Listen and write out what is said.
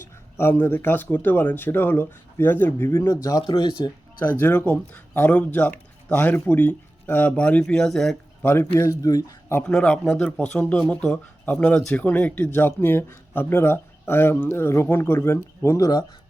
আপনাদের কাজ করতে পারেন, সেটা হলো পেঁয়াজের বিভিন্ন জাত রয়েছে, যেরকম আরব জাত, তাহেরপুরি, বাড়ি পেঁয়াজ 1, বাড়ি পেঁয়াজ 2। আপনারা আপনাদের পছন্দ মতো আপনারা যে কোনো একটি জাত নিয়ে আপনারা রোপণ করবেন বন্ধুরা।